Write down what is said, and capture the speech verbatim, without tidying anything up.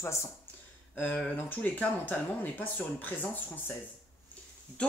Façon. Euh, dans tous les cas, mentalement, on n'est pas sur une présence française. Donc,